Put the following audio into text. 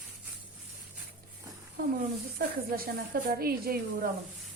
Hamurumuzu sakızlaşana kadar iyice yoğuralım.